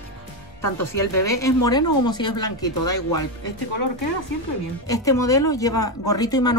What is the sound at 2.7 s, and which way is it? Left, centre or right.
Speech, left.